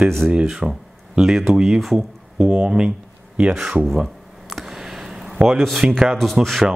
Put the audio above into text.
Desejo. Ledo Ivo, O Homem e a Chuva. Olhos fincados no chão.